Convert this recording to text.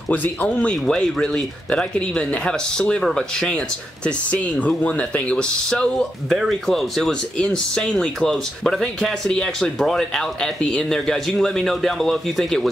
Was the only way, really, that I could even have a sliver of a chance to seeing who won that thing. It was so very close. It was insanely close, but I think Cassidy actually brought it out at the end there, guys. You can let me know down below if you think it was